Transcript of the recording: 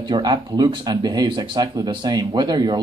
Your app looks and behaves exactly the same, whether you're